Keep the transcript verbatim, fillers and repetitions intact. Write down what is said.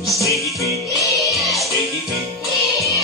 Stinky Feet, Stinky Feet.